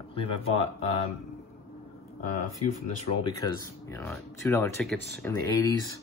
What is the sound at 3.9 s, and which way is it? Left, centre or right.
Speech, centre.